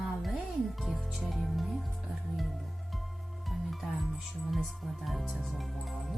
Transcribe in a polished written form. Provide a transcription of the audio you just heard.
Маленьких чарівних рибок. Пам'ятаємо, що вони складаються з овалу.